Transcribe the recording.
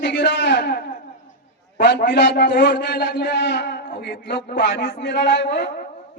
गिरण, पण तिला तोड द्यायला लागल्या. अहो, इथलं पाणीच निराळ आहे हो.